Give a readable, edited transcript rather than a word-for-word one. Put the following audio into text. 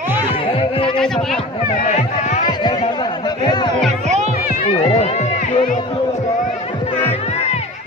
Nghe khán giả, nghe khán giả, nghe khán giả. Ui ôi, chưa được, chưa được rồi.